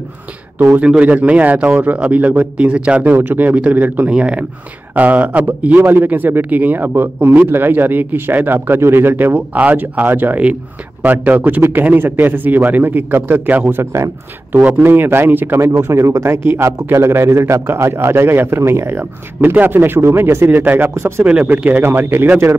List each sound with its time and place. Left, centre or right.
0.8 s a man's voice: right
3.0 s a man's voice: right
14.5 s a man's voice: right
15.8 s a man's voice: right
20.9 s a man's voice: right
21.5 s a man's voice: right